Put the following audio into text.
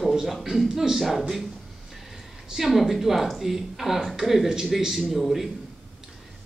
Cosa? Noi sardi siamo abituati a crederci dei signori.